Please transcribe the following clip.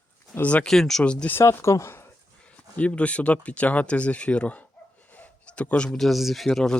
Закінчу з десятком і буду сюди підтягати зефіру. Також буде з зефіру.